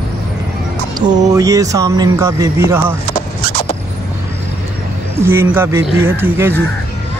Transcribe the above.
तो ये सामने इनका बेबी रहा, ये इनका बेबी है, ठीक है जी।